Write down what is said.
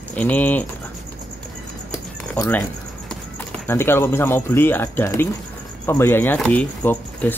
Ini online. Nanti kalau pemirsa mau beli ada link pembayarannya di box.